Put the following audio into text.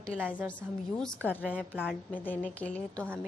Fertilisers हम use कर रहे हैं प्लांट में देने के लिए, तो हमें।